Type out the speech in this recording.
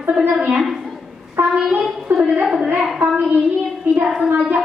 Sebenarnya kami ini tidak sengaja.